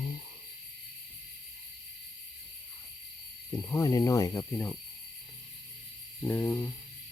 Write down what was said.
เป็นห้อยน้อยๆครับพี่น้อง หนึ่ง